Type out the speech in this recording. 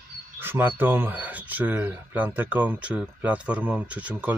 Szmatą, czy planteką, czy platformą, czy czymkolwiek.